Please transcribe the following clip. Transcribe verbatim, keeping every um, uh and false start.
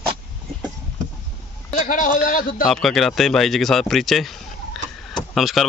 आपका कराते हैं भाई जी के साथ परिचय। नमस्कार।